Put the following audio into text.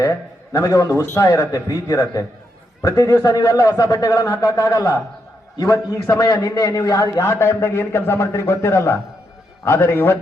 ನಮಗೆ ಒಂದು ಉತ್ಸಾಹ ಇರತ್ತೆ, ಪ್ರೀತಿ ಇರತ್ತೆ. ಪ್ರತಿ ದಿವಸ ನೀವೆಲ್ಲ ಹೊಸ ಬಟ್ಟೆಗಳನ್ನು ಹಾಕಕ್ಕಾಗಲ್ಲ. ಇವತ್ತು ಈಗ ಸಮಯ, ನಿನ್ನೆ ನೀವು ಯಾವ ಯಾವ ಟೈಮ್ದಾಗ ಏನ್ ಕೆಲಸ ಮಾಡ್ತೀರಿ ಗೊತ್ತಿರಲ್ಲ. ಆದರೆ ಇವತ್ತು.